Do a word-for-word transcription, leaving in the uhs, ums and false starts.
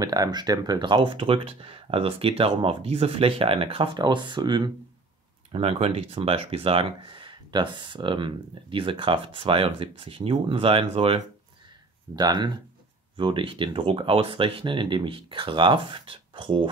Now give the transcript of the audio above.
Mit einem Stempel draufdrückt. Also es geht darum, auf diese Fläche eine Kraft auszuüben. Und dann könnte ich zum Beispiel sagen, dass ähm, diese Kraft zweiundsiebzig Newton sein soll. Dann würde ich den Druck ausrechnen, indem ich Kraft pro